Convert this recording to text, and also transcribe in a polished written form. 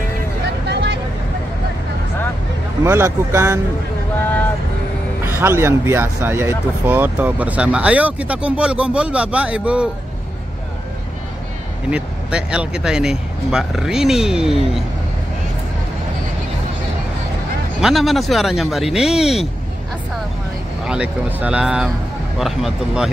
Melakukan hal yang biasa, yaitu foto bersama. Ayo kita kumpul-kumpul Bapak Ibu. Ini TL kita ini, Mbak Rini. Mana-mana suaranya Mbak Rini? Assalamualaikum. Waalaikumsalam warahmatullahi.